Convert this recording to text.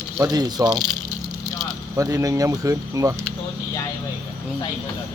วันที่ 2 วันที่ 1 ยามมื้อคืนแม่นบ่ โตที่ย้ายไว้ก็ใส่หมดแล้ว